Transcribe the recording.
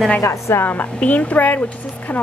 Then I got some bean thread, which is just kind of